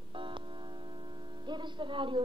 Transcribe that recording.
Dit is de Radio.